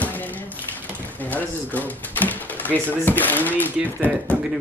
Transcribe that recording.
My goodness. Hey, how does this go? Okay, so this is the only gift that I'm going to